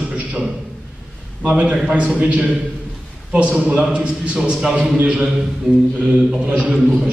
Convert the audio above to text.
Kościoła. Nawet jak Państwo wiecie, poseł Mularczyk z PiS-u oskarżył mnie, że obraziłem Ducha.